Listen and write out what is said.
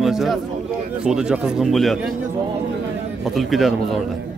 Bo'lmasa savdo juda qizg'in bo'lyapti. Sotilib ketadi bozorda.